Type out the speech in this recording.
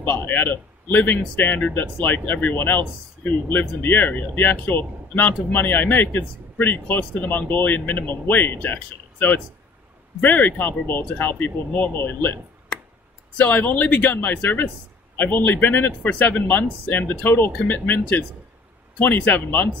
by at a living standard that's like everyone else who lives in the area. The actual amount of money I make is pretty close to the Mongolian minimum wage, actually. So it's very comparable to how people normally live. So I've only begun my service. I've only been in it for 7 months, and the total commitment is 27 months.